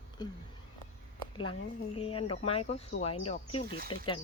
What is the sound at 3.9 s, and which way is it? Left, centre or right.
Speech, left.